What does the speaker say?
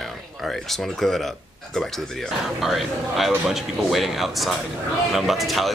All right, just want to clear that up. Go back to the video. All right, I have a bunch of people waiting outside, and I'm about to tally.